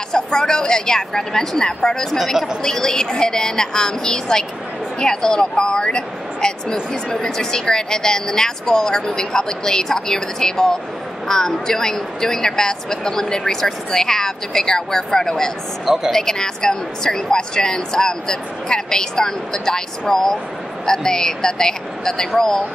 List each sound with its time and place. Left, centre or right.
0.1 s a woman's voice: centre
2.1 s a woman's voice: centre
2.6 s a woman's voice: centre
15.8 s speech: centre
16.1 s a woman's voice: centre